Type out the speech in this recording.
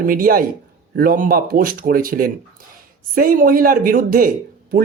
মিডিয়ায় লম্বা পোস্ট করেছিলেন। সেই মহিলার বিরুদ্ধে।